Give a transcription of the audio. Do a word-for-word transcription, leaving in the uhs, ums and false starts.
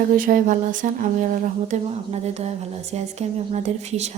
আশা করি সবাই ভালো আছেন। আমি আল্লাহর রহমতে এবং আপনাদের দয়ায় ভালো আছি। আজকে আমি আপনাদের ফিশ।